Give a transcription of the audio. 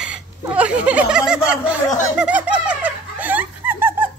Ôi.